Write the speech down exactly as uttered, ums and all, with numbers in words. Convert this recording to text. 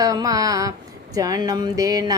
માં. જન્મ દેનાર.